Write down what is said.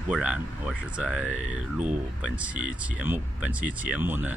固然，我是在录本期节目。本期节目呢，